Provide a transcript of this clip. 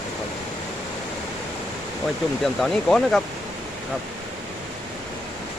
ครับ โอ้ยจุ่มเตรียมตอนนี้ก่อนนะครับ ครับ